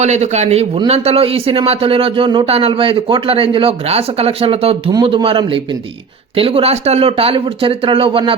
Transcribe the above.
లేదు కానీ ఉన్నంతలో ఈ సినిమా తొలి రోజు 145 కోట్ల రేంజ్లో గ్రాస్ కలెక్షన్లతో దుమ్ము దుమారం లేపింది. తెలుగు రాష్ట్రాల్లో టాలీవుడ్ చరిత్రలో వన్ ఆఫ్